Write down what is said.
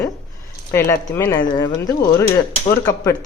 இப்போ எல்லாத்தையுமே நான் இதை வந்து ஒரு கப் எடுத்து.